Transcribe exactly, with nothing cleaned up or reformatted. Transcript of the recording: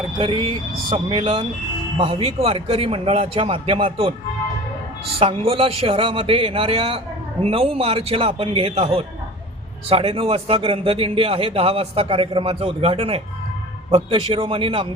वारकरी संमेलन भाविक वारकरी मंडळाच्या माध्यमातून सांगोला शहरामध्ये येणाऱ्या नऊ मार्चला आपण घेत आहोत. साडेनऊ वाजता ग्रंथदिंडी आहे, दहा वाजता कार्यक्रमाचं उद्घाटन आहे. भक्त शिरोमणी नामदेव.